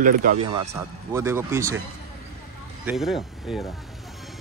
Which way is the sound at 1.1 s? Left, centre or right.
Centre.